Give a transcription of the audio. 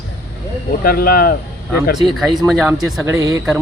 वोटरला ते करतील. आमची खाईस म्हणजे आमचे सगळे हे कर्म.